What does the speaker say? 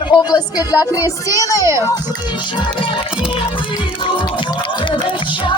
Оплески для Крістіни.